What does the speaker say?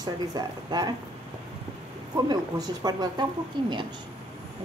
Cristalizada, tá? Vocês podem botar até um pouquinho menos.